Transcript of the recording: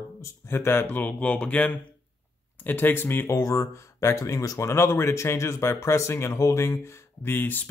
Hit that little globe again. It takes me over back to the English one. Another way to change is by pressing and holding the